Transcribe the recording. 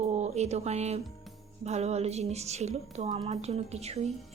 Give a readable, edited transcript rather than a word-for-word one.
তো এই দোকানে ভালো ভালো জিনিস ছিল, তো আমার জন্য কিছুই।